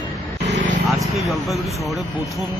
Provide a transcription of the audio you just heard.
আজকে জলপাইগুড়ি শহরে প্রথম।